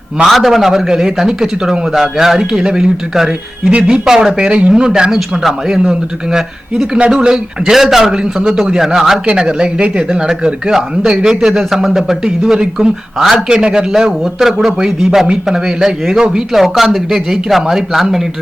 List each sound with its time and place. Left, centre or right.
0.3 s a man's voice: centre; by 4.0 s right
4.0 s a man's voice: centre
7.7 s a man's voice: centre
9.2 s a man's voice: centre
13.9 s a man's voice: centre
16.6 s speech: centre